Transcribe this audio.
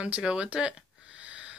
To go with it.